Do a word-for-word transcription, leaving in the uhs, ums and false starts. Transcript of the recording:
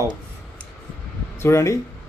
చూడండి.